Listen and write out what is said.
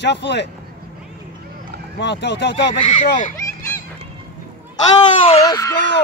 Shuffle it. Come on, throw, throw, throw, make it throw. Oh, let's go.